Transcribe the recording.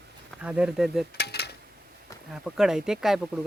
हा धर धर धर. हा पकड आहे ते काय पकडू.